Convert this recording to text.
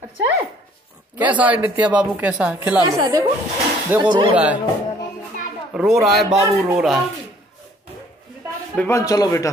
अच्छा है। कैसा है नित्या बाबू, कैसा है? खिला लो। देखो देखो, रो रहा है, रो रहा है बाबू, रो रहा है। विपन चलो बेटा।